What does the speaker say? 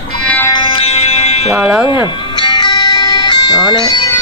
Loa lớn ha, rõ nét.